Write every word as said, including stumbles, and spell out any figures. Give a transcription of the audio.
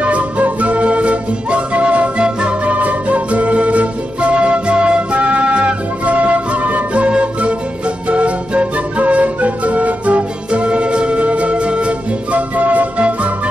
(no speech)